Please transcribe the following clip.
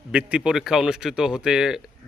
বৃত্তি পরীক্ষা অনুষ্ঠিত হতে।